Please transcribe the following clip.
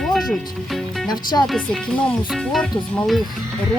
Можуть навчатися кінному спорту з малих.